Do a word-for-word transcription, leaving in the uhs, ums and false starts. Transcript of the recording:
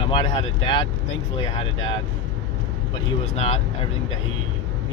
I might have had a dad. Thankfully, I had a dad, but he was not everything that he,